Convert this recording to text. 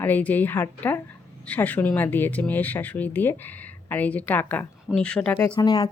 আর এই যে এই হারটা শাশুড়ি মা দিয়েছে, মেয়ের শাশুড়ি দিয়ে। আর এই যে টাকা 1900 টাকা এখানে আছে।